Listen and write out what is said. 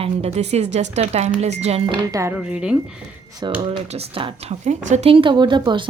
And this is just a timeless general tarot reading. So let us start. Okay, so think about the person.